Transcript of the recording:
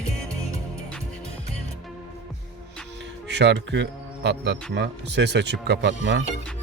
Şarkı atlatma, ses açıp kapatma.